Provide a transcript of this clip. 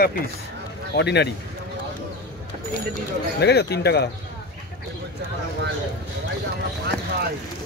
Piece ordinary, দেখেছো? 3 টাকা।